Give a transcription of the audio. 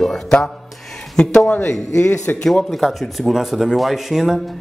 Tá? Então olha aí, esse aqui é o aplicativo de segurança da MIUI China.